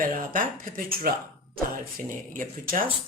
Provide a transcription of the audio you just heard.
Beraber pepeçura tarifini yapacağız.